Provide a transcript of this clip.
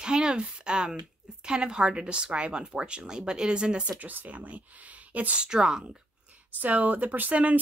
It's kind of hard to describe, unfortunately, but it is in the citrus family. It's strong. So the persimmon